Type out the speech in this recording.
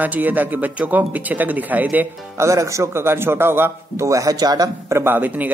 चाहिए ताकि बच्चों को पीछे तक दिखाई दे। अगर अक्षरों का आकार छोटा होगा तो वह चार्ट प्रभावित नहीं।